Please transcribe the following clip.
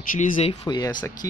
Utilizei foi essa aqui.